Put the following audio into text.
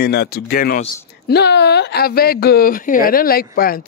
Na to gain us. No, abeg o. I don't like pants.